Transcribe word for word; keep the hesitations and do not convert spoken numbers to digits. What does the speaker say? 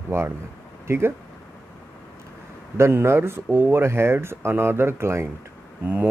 Ward में, ठीक है। The nurse overhears another client.